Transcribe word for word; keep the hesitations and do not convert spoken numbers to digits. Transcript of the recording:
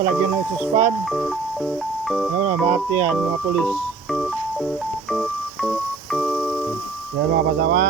Lagyan ng exhaust fan. Ano na, maarte yan mga pulis. Yan mga pasaway.